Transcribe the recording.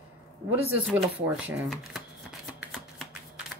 What is this Wheel of Fortune?